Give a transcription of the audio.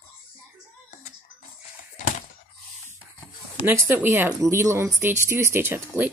Next up, we have Lilo on Stage 2, Stage Has Glitch.